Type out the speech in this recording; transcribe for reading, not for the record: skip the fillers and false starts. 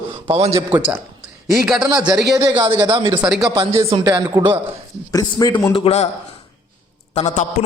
పవన్ చెప్పుకొచ్చారు. ఈ ఘటన జరిగేదే కాదు కదా, మీరు సరిగ్గా పనిచేసి ఉంటే అని కూడా ప్రెస్ మీట్ ముందు కూడా తన తప్పును.